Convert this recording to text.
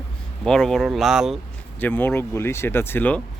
বড় বড় লাল যে মোরগগুলি সেটা ছিল।